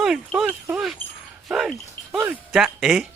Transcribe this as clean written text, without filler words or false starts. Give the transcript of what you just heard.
เฮ้ยเฮ้ยเฮ้ยเฮ้ยเฮ้ยจ๊ะเอ๋